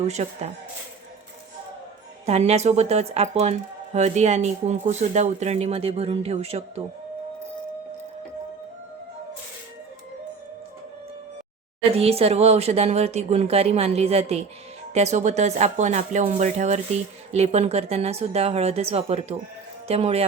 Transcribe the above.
शकता. धान्यासोबतच आपण हळदी आणि कुंकूसुद्धा उतरंडीमध्ये भरून ठेवू शकतो. हळद ही सर्व औषधांवरती गुणकारी मानली जाते. त्यासोबतच आपण आपल्या उंबरठ्यावरती लेपन करताना सुद्धा हळदच वापरतो. त्यामुळे.